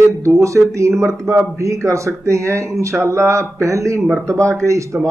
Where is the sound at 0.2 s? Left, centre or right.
Right.